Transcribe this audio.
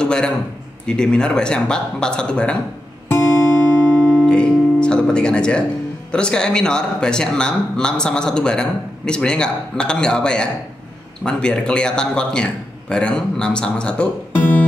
Bareng. Di D minor bassnya 4, 4 1 bareng. Oke, satu petikan aja. Terus ke E minor bassnya 6, 6 sama 1 bareng. Ini sebenarnya nggak nekan nggak apa ya, cuman biar kelihatan chordnya. Bareng 6 sama 1.